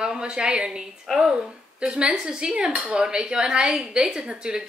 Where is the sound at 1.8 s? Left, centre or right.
Centre.